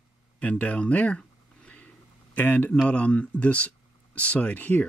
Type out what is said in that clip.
and down there, and not on this side here.